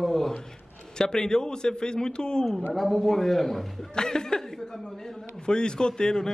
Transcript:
Você aprendeu, você fez muito... Vai na Bombonera, mano. 3 anos ele foi caminhoneiro, né, mano? Foi escoteiro, né?